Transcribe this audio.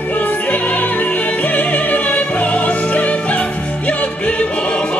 Pozwiewnie i najprościej tak, jak było.